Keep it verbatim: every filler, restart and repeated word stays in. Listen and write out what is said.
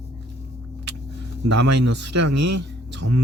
남아있는 수량이 점.